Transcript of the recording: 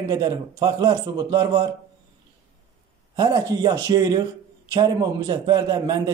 Qədər faktlar, sübutlar var. Hələ ki yaşayırıq. Kərimov Müzəffər də, mən də.